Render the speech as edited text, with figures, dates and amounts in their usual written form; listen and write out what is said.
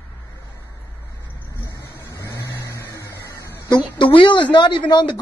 The wheel is not even on the